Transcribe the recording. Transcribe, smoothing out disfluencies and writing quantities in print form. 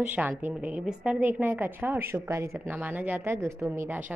शांति मिलेगी। बिस्तर देखना एक अच्छा और शुभकारी सपना माना जाता है। दोस्तों, उम्मीद आशा।